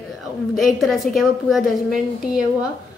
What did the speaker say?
एक तरह से क्या वो पूरा जजमेंट ही है हुआ।